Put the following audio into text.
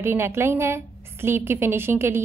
Neckline है। Sleeve की finishing के लिए।